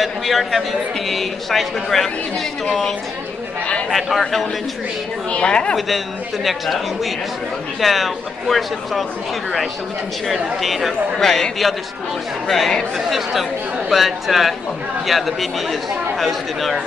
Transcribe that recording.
We are having a seismograph installed at our elementary school within the next few weeks. Now, of course, it's all computerized, so we can share the data with the other schools in the system. But yeah, the baby is housed in our